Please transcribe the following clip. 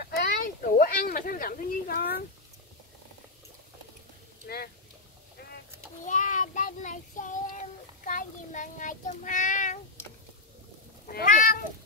Ê, đủ ăn mà sao gặm thiên nhiên con? Nè. Ra đây mà xem con gì mà ngồi trong hang. Nè.